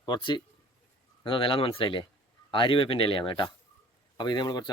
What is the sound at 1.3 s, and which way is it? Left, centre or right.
Speech, left.